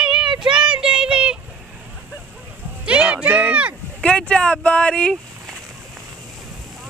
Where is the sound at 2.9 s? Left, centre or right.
Right.